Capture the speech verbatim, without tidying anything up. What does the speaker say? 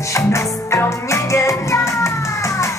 Proměně.